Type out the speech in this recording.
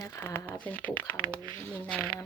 นะคะ เป็นภูเขามีน้ำ